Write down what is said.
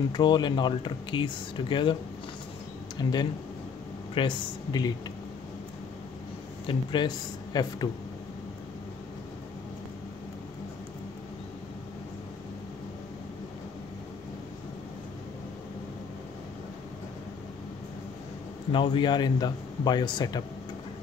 Control and Alt keys together and then press delete. Then press F2. Now we are in the BIOS setup.